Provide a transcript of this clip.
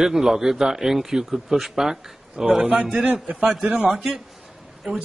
Didn't lock it, that ink you could push back? No, if I didn't lock it, it would.